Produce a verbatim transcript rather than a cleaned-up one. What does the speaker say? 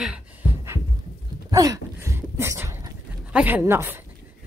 I've had enough.